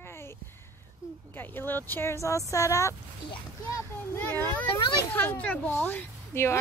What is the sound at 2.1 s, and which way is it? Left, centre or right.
Speech, left.